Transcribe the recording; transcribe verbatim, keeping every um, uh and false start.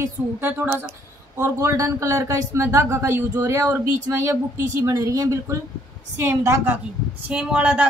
Suit है थोड़ा सा, और गोल्डन कलर का इसमें धागा का यूज हो रहा है, और बीच में ये बुट्टी सी बन रही है बिल्कुल सेम धागा की, सेम वाला धागा।